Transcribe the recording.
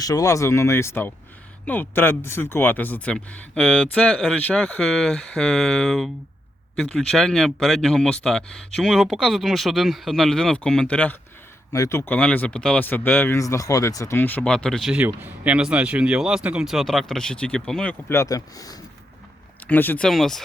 Влазив на неї став. Ну, треба слідкувати за цим. Це рычаг підключання переднього моста. Чому його показую? Тому що одна людина в коментарях на YouTube каналі запиталася, де він знаходиться, тому що багато рычагів. Я не знаю, чи він є власником цього трактора, чи тільки планує купляти. Значить, це у нас